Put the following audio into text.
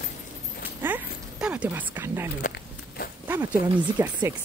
Hein? Ta bato ya bascandale, ta bato ya bamiziki ya sexe.